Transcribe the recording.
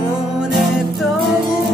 মনে তবু।